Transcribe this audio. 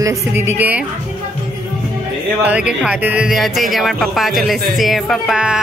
এসছে দিদিকে, তাদেরকে খাওয়াতে দেওয়া হচ্ছে। এই যে আমার পাপা চলে এসছে, পাপা।